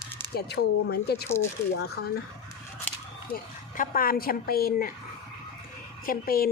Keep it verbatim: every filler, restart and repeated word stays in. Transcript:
จะโชว์เหมือนจะโชว์หัวเขานะ เนี่ย ถ้าปาล์มแชมเปญน่ะ แชมเปญ